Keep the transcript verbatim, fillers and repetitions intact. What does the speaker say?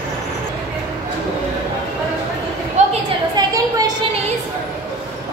Okay, ચલો, second question is.